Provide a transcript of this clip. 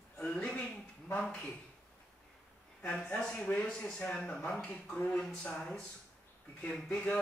A living monkey. And as he raised his hand, the monkey grew in size, became bigger.